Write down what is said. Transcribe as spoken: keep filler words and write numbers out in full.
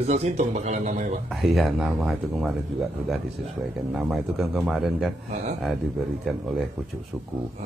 Rizal Sintong bakalan namanya, Pak. Iya, nama itu kemarin juga sudah disesuaikan. Nama itu kan kemarin kan uh-huh. uh, diberikan oleh pucuk suku.